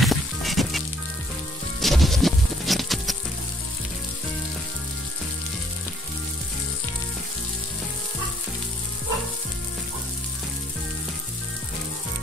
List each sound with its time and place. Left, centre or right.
0.0 s music: centre